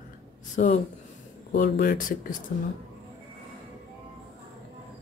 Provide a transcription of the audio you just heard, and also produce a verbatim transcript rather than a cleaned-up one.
So coal blades ఎక్కిస్తున్నా.